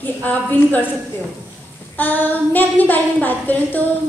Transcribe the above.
कि आप विन कर सकते हो? मैं अपने बारे में बात करूँ तो।